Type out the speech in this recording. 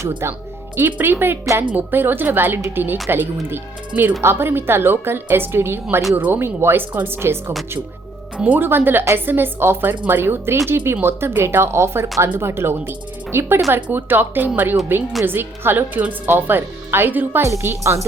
చూద్దాం. ఈ prepaid plan 30 రోజుల వ్యాలిడిటీని కలిగి ఉంది. మీరు అపరిమిత లోకల్, ఎస్టీడీ మరియు roaming voice calls చేసుకోవచ్చు. 300 SMS offer మరియు 3 GB మొత్తం డేటా ఆఫర్ అందుబాటులో ఉంది. ఇప్పటి వరకు టాక్ టైం మరియు wink music, hello tunes offer 5 రూపాయలకి.